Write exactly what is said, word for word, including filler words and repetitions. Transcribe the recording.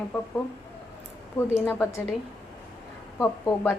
పప్పు, పుదీనా పచ్చడి, పప్పు.